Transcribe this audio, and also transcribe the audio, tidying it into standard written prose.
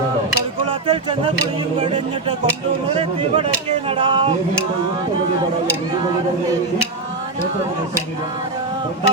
തൊടിക്കുളത്തിൽ ചെന്ന് കുളിയും കഴിഞ്ഞിട്ട് കൊണ്ടു നിർത്തി വടക്കേ നടാ. ദേവിയുടെ ഇഷ്ട വഴിപാടായ വെടിവഴിപാടിന് വേണ്ടി ക്ഷേത്രത്തിന് സമീപം.